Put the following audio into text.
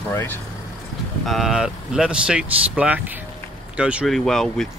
Leather seats, black, goes really well with